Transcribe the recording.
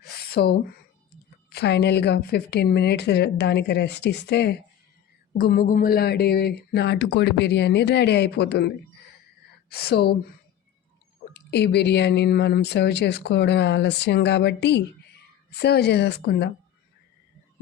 So ఫైనల్గా 15 minutes దానికి rest ఇస్తే గుమగుమలాడే నాటుకోడి బిర్యానీ రెడీ అయిపోతుంది. సో ఈ బిర్యానీని మనం సర్వ్ చేసుకోవడం ఆలస్యం కాబట్టి సర్వ్ చేసేసుకుందాం.